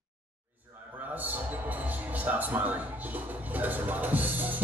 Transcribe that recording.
Raise your eyebrows. Stop smiling. That's your model.